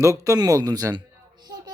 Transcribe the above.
Doktor mu oldun sen?